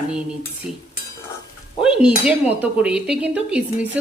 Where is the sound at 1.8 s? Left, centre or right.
Centre.